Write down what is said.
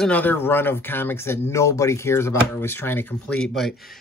Another run of comics that nobody cares about or was trying to complete, but